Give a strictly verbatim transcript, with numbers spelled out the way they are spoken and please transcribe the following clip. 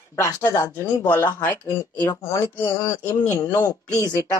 ব্রাশটা যার জন্যই বলা হয়, এরকম অনেক এমনি নো প্লিজ এটা।